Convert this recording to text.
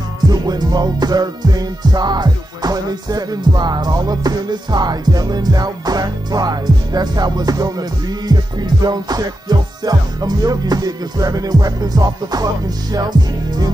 Doing more dirt than Tide. 187 ride, all up in his high, yelling out black pride. That's how it's gonna be if you don't check yourself. A million niggas grabbing their weapons off the fucking shelf.